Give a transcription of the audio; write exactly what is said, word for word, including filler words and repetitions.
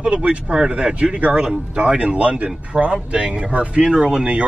Couple of weeks prior to that, Judy Garland died in London, prompting her funeral in New York.